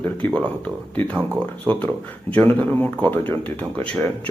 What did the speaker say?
কি বলা হতো? তীর্থঙ্কর। 17, জৈনধর্মে মোট কতজন তীর্থঙ্কর ছিলেন?